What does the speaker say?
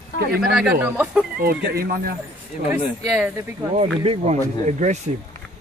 Yeah, but I got no more. Or get him on you. Yeah, the big one. Oh, the big one is aggressive.